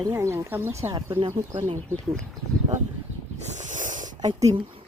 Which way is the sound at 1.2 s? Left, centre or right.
Right.